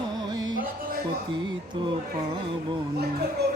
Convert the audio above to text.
পতিত পাবন।